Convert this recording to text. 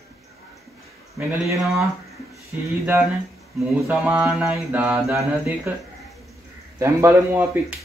මෙන්න ලියනවා ෂී ධන මූ සමානයි දා ධන 2. දැන් බලමු අපි.